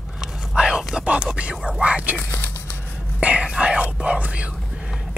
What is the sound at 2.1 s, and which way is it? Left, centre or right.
Music, left.